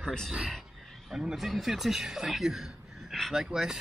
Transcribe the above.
Chris. 147, thank you. Likewise.